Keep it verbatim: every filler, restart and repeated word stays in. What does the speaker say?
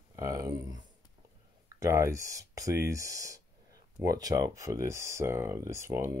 Um, guys, please watch out for this, uh, this one.